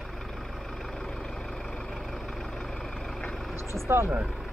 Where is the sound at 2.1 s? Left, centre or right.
Centre.